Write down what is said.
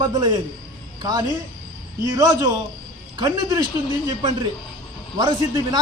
బద్దలయ్యేది. కానీ ఈరోజు కన్ను దృష్టి ఉంది అని చెప్పండి. వరసిద్ధి.